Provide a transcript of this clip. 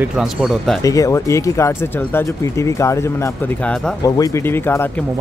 Transport होता है, ठीक है। और एक ही कार्ड से चलता है, जो PTV card है जो मैंने आपको दिखाया था, और वही PTV card आपके मोबाइल।